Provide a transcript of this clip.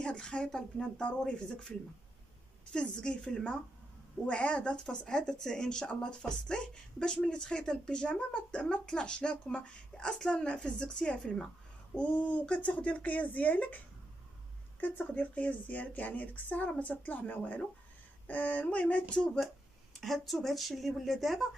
هاد الخيط البنات ضروري يفزك في الماء، تفزقيه في الماء وعاده عادة ان شاء الله تفصليه باش ملي تخيطي البيجامه ما تطلعش لكم، أصلا فزقتيها في الماء. وكتاخدي القياس ديالك، كتاخدي القياس ديالك، يعني هذيك الساعة راه ما تطلع ما والو. المهم هاد الثوب هادشي اللي ولا دابا.